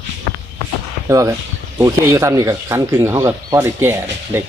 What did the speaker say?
แต่ว่าก็โอเคอยู่ซ้ำนี่ก็ขันครึ่งเขาก็พอได้แก้ได้